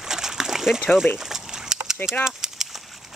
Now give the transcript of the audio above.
Good Toby. Shake it off.